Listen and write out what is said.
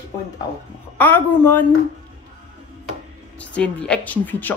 Und auch noch Agumon. Zu sehen, wie Action-Feature